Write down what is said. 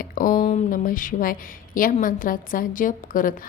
ओम नमः शिवाय या मंत्राचा जप करत.